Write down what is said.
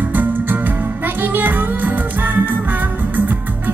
Na imię Róża mam.